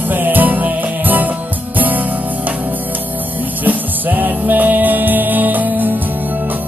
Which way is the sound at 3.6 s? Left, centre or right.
Right.